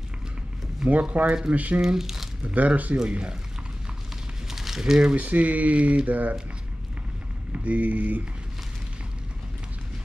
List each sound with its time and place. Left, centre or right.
0.8 s speech: centre
1.1 s speech: right
1.5 s speech: right
1.8 s speech: centre
2.4 s speech: right
3.1 s speech: right
4.5 s a sound: centre
5.1 s speech: right
7.5 s speech: right